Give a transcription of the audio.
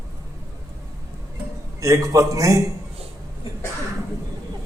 એક પત્ની.